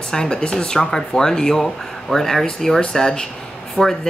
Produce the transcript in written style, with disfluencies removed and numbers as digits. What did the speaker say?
Sign, but this is a strong card for Leo or an Aries, Leo, or Sag. For